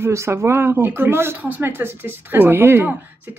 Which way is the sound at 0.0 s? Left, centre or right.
Right.